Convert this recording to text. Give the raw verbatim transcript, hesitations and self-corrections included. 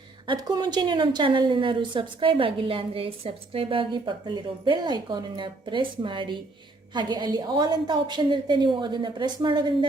ಅದಕ್ಕೂ ಮುಂಚೆ ನೀವು ನಮ್ಮ ಚಾನಲ್ ಏನಾದ್ರು ಸಬ್ಸ್ಕ್ರೈಬ್ ಆಗಿಲ್ಲ ಅಂದರೆ ಸಬ್ಸ್ಕ್ರೈಬ್ ಆಗಿ ಪಕ್ಕದಲ್ಲಿರೋ ಬೆಲ್ ಐಕಾನನ್ನು ಪ್ರೆಸ್ ಮಾಡಿ. ಹಾಗೆ ಅಲ್ಲಿ ಆಲ್ ಅಂತ ಆಪ್ಷನ್ ಇರುತ್ತೆ, ನೀವು ಅದನ್ನು ಪ್ರೆಸ್ ಮಾಡೋದ್ರಿಂದ.